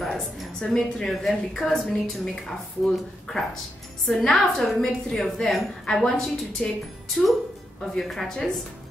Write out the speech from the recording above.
So I made 3 of them because we need to make a full crutch. So now after we made 3 of them, I want you to take 2 of your crutches.